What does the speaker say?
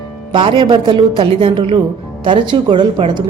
భార్యాభర్తలు, తల్లిదండ్రులు తరచూ గొడవలు పడుతూ.